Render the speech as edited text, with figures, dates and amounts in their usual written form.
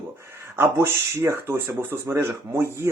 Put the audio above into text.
Або ще хтось, або в соцмережах моє.